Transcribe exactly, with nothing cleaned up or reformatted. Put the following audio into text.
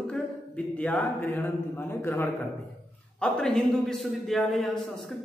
विद्या गृह्णन्ति माने ग्रहण करते हैं। अत्र हिंदू विश्वविद्यालय संस्कृत।